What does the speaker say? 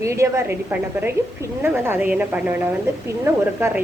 வீடியோவாக ரெடி பண்ண பிறகு பின்ன வந்து அதை என்ன பண்ணுவேன்னா வந்து பின்ன ஒருக்கா.